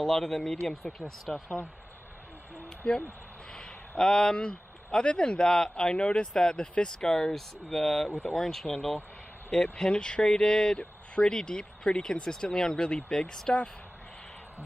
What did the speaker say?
A lot of the medium thickness stuff, huh? Mm-hmm. Yep. Other than that, I noticed that the Fiskars, with the orange handle, it penetrated pretty deep, pretty consistently on really big stuff.